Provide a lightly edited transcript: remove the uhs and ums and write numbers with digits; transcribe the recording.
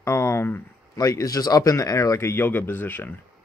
Like it's just up in the air like a yoga position.